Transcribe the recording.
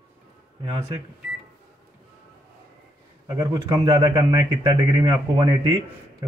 यहाँ से अगर कुछ कम ज़्यादा करना है, कितना डिग्री में आपको 180।